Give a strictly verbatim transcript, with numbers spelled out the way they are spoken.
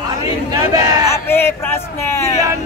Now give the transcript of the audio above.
අරින්න බෑ. අපේ ප්‍රශ්න. කියන්න.